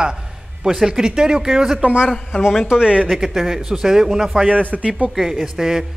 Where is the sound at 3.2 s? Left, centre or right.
Centre.